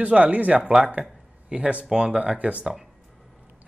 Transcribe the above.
Visualize a placa e responda a questão.